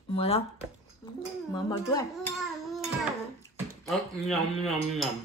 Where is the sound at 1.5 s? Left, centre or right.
Centre.